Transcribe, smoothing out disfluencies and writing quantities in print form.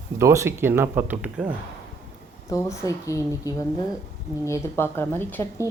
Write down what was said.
தோசைக்கு என்னப்பா தொட்டுக்க? தோசைக்கு இன்றைக்கி வந்து நீங்கள் எதிர்பார்க்குற மாதிரி சட்னி.